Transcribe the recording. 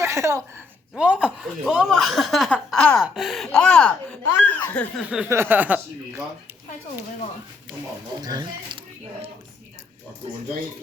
어머, 어머, 아, 아, 아. 12만? 8,500원. 얼마 안 나오네. 아, 그 원장이.